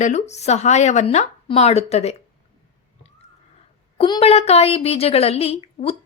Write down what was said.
ಸಹಾಯವನ್ನ ಮಾಡುತ್ತದೆ. ಕುಂಬಳಕಾಯಿ ಬೀಜಗಳಲ್ಲಿ.